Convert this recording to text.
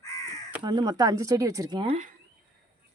வந்து மொத்தம் 5 செடி வச்சுருக்கேன்.